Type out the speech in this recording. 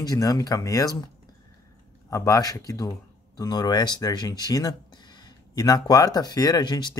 Dinâmica mesmo, abaixo aqui do noroeste da Argentina. E na quarta-feira a gente